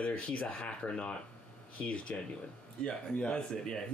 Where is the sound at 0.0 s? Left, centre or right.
Left.